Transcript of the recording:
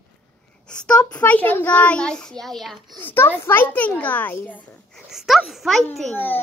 Stop fighting, guys. Nice, yeah. Stop Yes, fighting, right. guys. Yeah. Stop fighting.